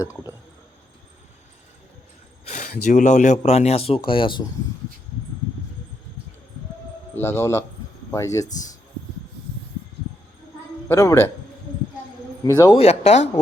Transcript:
कुठं जीव लावल्यावर प्राणी असो काय असो, लगाव लाग पाहिजेच. बरोबर आहे. मी जाऊ एकटा.